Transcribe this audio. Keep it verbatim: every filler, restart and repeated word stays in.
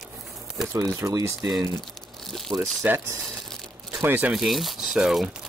This was released in, well, this set, twenty seventeen, so.